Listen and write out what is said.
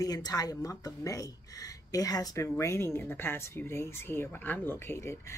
The entire month of May. It has been raining in the past few days here where I'm located.